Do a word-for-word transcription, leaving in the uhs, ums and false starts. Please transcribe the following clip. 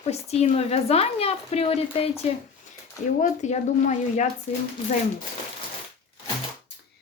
Постійно в'язання в пріоритеті. І от, я думаю, я цим займусь.